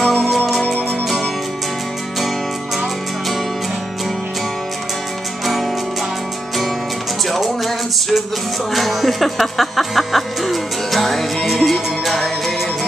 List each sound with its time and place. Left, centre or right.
0.0 s music: centre
5.4 s music: centre
7.2 s music: centre